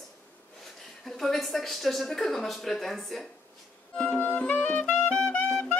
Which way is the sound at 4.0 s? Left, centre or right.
Left.